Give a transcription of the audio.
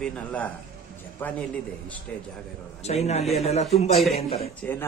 ಅಲ್ಲ, ಜಪಾನಿಯಲ್ಲಿದೆ ಇಷ್ಟೇ ಜಾಗ ಇರೋದು. ಚೈನಾ ಅಲ್ಲಿ ಅಲ್ಲೆಲ್ಲ ತುಂಬಾ ಇದೆ ಅಂತಾರೆ. ಚೈನಾ.